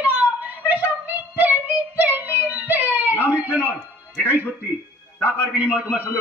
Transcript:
না, এসব মিথ্যে, মিথ্যে, মিথ্যে। না, মিথ্যে নয়, এটাই সত্যি। টাকার বিনিময়ে তোমার সঙ্গে।